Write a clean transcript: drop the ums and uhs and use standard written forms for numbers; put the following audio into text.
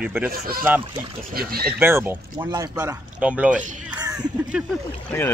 But it's not, it's bearable. One life, brother. Don't blow it. Look at